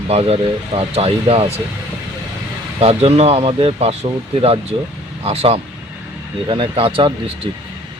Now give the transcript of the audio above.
বাজারে তার চাহিদা আছে। তার জন্য আমাদের পার্শ্ববর্তী রাজ্য আসাম, যেখানে কাছাড় ডিস্ট্রিক্ট,